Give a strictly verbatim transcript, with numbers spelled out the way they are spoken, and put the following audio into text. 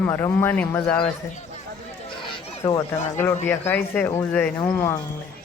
રમવાની મજા આવે છે. જુઓ તમે, ગલોટિયા ખાય છે ઉજય ને ઉમંગ ને.